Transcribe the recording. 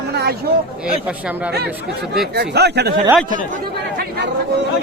এই পাশে আমরা আরো বেশ কিছু দেখছি।